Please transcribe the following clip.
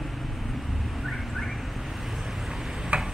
(no speech)